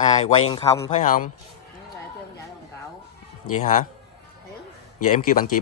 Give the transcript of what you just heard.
Ai quen không phải không? Vậy hả? Vậy em kêu bạn chị.